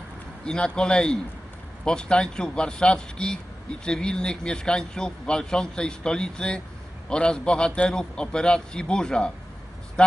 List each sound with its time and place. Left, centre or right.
0.5 s a man's voice: centre